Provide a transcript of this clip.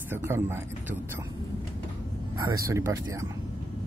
Ormai è tutto. Adesso ripartiamo.